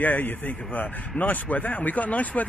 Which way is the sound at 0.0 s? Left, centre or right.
Left.